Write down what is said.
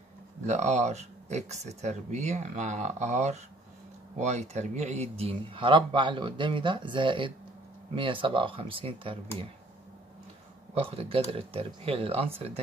ل R X تربيع مع R Y تربيع يديني، هربع اللي قدامي ده زائد 157 تربيع، واخد الجذر التربيعي لل answer.